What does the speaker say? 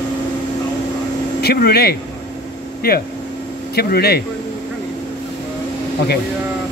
Keep relay. Here, keep relay. OK.